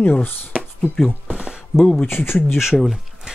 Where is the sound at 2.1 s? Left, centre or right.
Left.